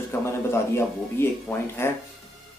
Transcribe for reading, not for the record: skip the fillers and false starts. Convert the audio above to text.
का मैंने बता दिया, वो भी एक पॉइंट है।